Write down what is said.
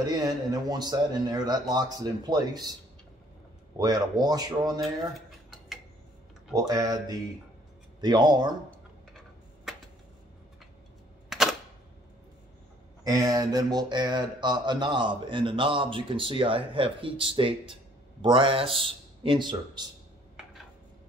In, and then once that in there, that locks it in place. We'll add a washer on there. We'll add the arm. And then we'll add a knob. And the knobs, you can see I have heat staked brass inserts.